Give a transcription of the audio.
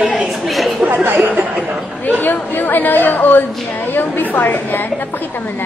Kuha tayo ng ano. Yung ano, yung old niya, yung before niya, napakita mo na.